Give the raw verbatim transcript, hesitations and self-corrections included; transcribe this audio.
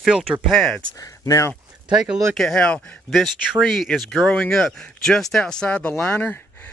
Filter pads. Now, take a look at how this tree is growing up just outside the liner.